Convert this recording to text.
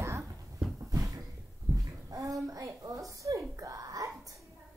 I also got.